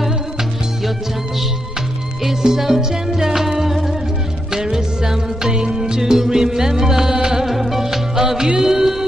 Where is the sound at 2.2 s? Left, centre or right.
Centre.